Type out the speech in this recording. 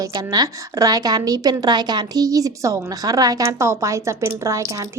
ๆกันนะ รายการนี้เป็นรายการที่ 22 นะคะ รายการต่อไปจะเป็นรายการที่